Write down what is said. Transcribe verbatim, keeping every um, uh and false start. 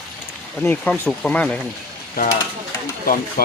อันนี้ความสุกประมาณไหนครับ ก็ตอนตอน